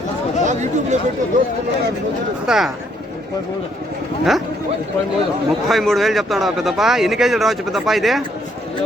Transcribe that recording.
ఎంత? ఆ? 33,000 చెప్తాడు పెద్దప్ప. ఎన్ని కేజీలు రావచ్చు పెద్దప్ప ఇది?